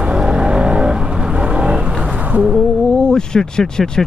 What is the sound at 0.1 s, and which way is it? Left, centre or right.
Vehicle, right.